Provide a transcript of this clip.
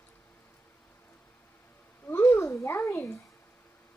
Mmm, yummy.